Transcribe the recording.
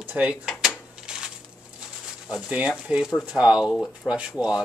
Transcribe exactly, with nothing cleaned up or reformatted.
Take a damp paper towel with fresh water.